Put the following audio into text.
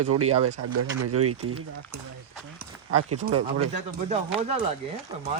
જોડી આવે છે આગળ, અમે જોઈ હતી આખી થોડે થોડે. બધા તો બધા હોજા લાગે હે, પણ.